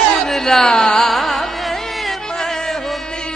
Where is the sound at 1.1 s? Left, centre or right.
Centre.